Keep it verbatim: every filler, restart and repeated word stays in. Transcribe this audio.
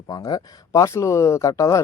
இருப்பாங்க. பார்சல் கரெக்டாக தான்.